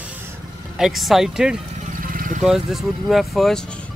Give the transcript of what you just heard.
Excited because this would be my first